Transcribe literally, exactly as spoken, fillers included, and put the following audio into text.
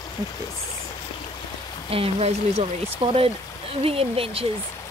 Like this. And Rosalie's already spotted the adventures.